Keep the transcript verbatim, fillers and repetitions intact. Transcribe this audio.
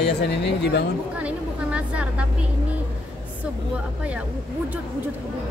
Yayasan ini dibangun? Bukan, ini bukan nazar, tapi ini sebuah apa ya, wujud wujud.